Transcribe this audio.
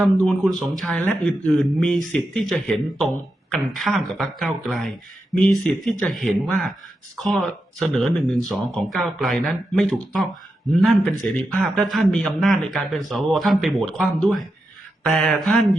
ำนวนคุณสมชายและอื่นๆ มีสิทธิ์ที่จะเห็นตรงกันข้ามกับพรรคก้าวไกล มีสิทธิ์ที่จะเห็นว่าข้อเสนอ 112 ของก้าวไกลนั้นไม่ถูกต้องนั่นเป็นเสรีภาพและท่านมีอำนาจในการเป็นสวท่านไปโหวตคว่ำด้วย แต่ท่าน